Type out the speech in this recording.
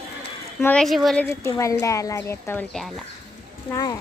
मगाशी बोलत होती मला नाही आला आणि आता बोलते आला. नाही.